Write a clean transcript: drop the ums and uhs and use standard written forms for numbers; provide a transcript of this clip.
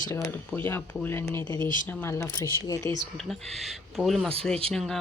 కాబట్టి పూజ ఆ పూలన్నీ అయితే తీసిన, మళ్ళీ ఫ్రెష్గా అయితే వేసుకుంటున్నా. పూలు మస్తు తెచ్చినాం.